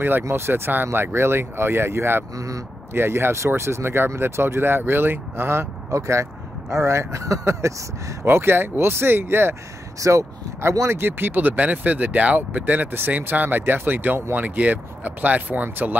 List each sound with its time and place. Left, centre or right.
0.3 s speech: right
2.3 s speech: right
2.9 s speech: right
5.9 s speech: right
8.3 s speech: right
9.9 s speech: right
10.6 s speech: right
11.0 s speech: right